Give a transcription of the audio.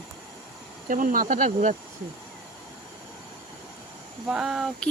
কেমন মাথাটা ঘোরাচ্ছে। ওয়াও, কি।